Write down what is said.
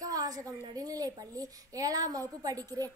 வாசகம் நடுநிலைப்பள்ளி 7ஆம் வகுப்பு படிக்கிறேன்.